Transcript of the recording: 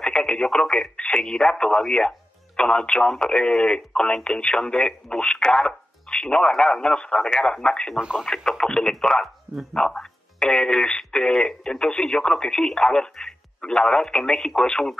Que yo creo que seguirá todavía Donald Trump con la intención de buscar, si no ganar, al menos alargar al máximo el conflicto postelectoral, ¿no? Entonces sí, yo creo que sí. A ver, la verdad es que México es un